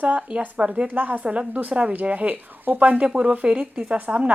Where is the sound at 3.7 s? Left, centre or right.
Right.